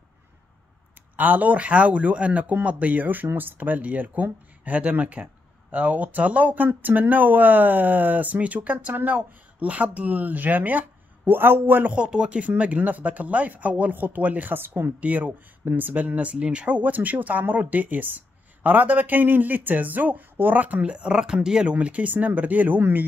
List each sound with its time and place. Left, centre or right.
1.1 s speech: right
11.9 s speech: right
15.0 s speech: right
20.9 s speech: centre; by 22.8 s right